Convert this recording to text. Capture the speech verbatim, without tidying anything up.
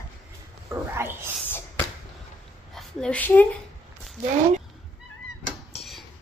Rice. Lotion. Then.